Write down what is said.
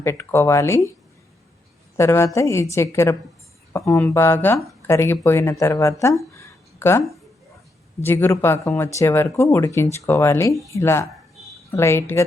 పెట్టుకోవాలి. తర్వాత ఈ చక్కెర బాగా కరిగిపోయిన తర్వాత ఒక జిగురు పాకం వచ్చే వరకు ఉడికించుకోవాలి. ఇలా లైట్గా.